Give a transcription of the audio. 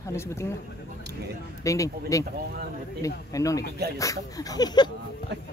Ada sebuting lah. Ding, ding, ding. Ding, main dong, ding.